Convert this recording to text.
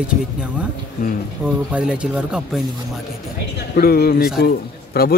తెచ్చి పెట్టినాము. ఓ 10 లక్షల వరకు అప్పు అయింది ఇప్పుడు మాకైతే. ఇప్పుడు మీకు ప్రభుత్వం.